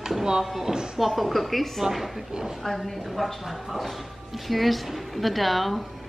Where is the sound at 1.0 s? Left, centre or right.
Centre.